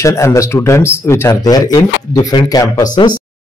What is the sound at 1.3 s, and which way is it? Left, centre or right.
Speech, left.